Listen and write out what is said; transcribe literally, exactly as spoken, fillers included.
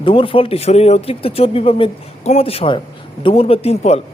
ডুমুর ফলটি শরীরের অতিরিক্ত চর্বি বা মেদ কমাতে সহায়ক। ডুমুর বা তিন ফল।